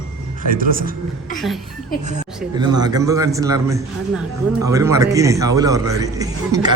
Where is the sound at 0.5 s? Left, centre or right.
Right.